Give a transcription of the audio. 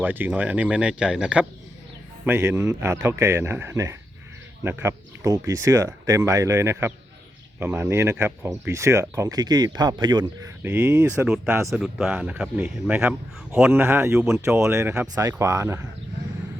ไว้จริงน้อย อันนี้ไม่แน่ใจนะครับ ไม่เห็นเท่าแก่นะฮะเนี่ย นะครับตูผีเสื้อเต็มใบเลยนะครับ ประมาณนี้นะครับของผีเสื้อของคิกกี้ภาพยนตร์นี่สะดุดตาสะดุดตานะครับนี่เห็นไหมครับคนนะฮะอยู่บนจอเลยนะครับ ซ้ายขวานะฮะ